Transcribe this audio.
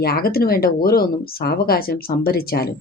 യാഗത്തിനു വേണ്ട ഓരോന്നും സാവകാശം സംഭരിച്ചാലും.